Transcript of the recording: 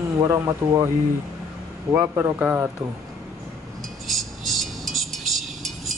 Warahmatullahi wabarakatuh.